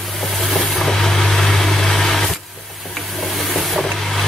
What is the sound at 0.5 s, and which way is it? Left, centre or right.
Vehicle, centre.